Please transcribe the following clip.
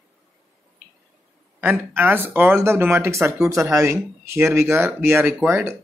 And as all the pneumatic circuits are having, here we are required